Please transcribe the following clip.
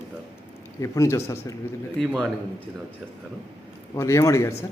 ఎప్పటి నుంచి వస్తారు సార్ విధులు? ఈ మార్నింగ్ నుంచి నేను వచ్చేస్తాను. వాళ్ళు ఏమడిగారు సార్?